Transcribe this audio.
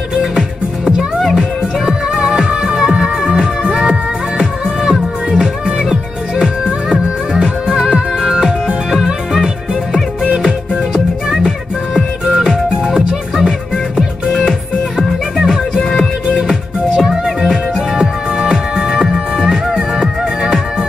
जाने जा, जाने जा। कहा था एक दिन तड़पेगी तू जितना तड़पाएगी, मुझे खबर ना थी कि ऐसी हालत हो जाएगी। जाने जा।